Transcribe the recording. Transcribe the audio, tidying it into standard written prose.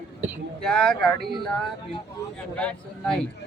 त्या गाडीला बिलकुल सोडायचं नाही.